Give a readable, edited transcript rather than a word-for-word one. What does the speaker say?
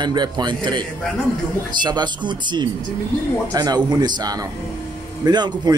100.3 Sabbath School team ɛna wohu ne saa no. Me Nyankopɔn.